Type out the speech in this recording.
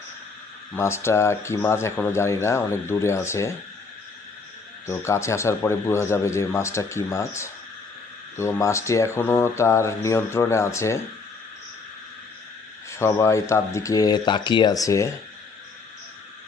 মাছটা কি মাছ এখনো জানি না, অনেক দূরে আছে। তো কাছে আসার পরে বোঝা যাবে যে মাছটা কি মাছ। তো মাছটি এখনও তার নিয়ন্ত্রণে আছে, সবাই তার দিকে তাকিয়ে আছে।